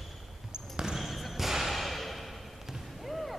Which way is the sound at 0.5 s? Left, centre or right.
Centre.